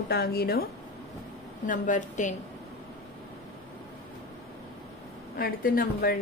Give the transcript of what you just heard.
ஆகிடும். நம்பர் 10. அடுத்து நம்பர்